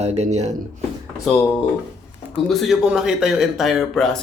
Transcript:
Ganyan. So, kung gusto niyo po makita yung entire process,